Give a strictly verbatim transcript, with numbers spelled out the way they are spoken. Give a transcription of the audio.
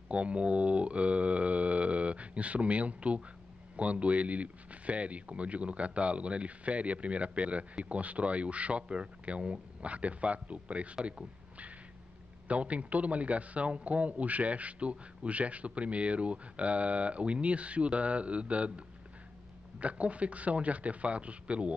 Como uh, instrumento quando ele fere, como eu digo no catálogo, né, ele fere a primeira pedra e constrói o chopper, que é um artefato pré-histórico. Então tem toda uma ligação com o gesto, o gesto primeiro, uh, o início da, da, da confecção de artefatos pelo homem.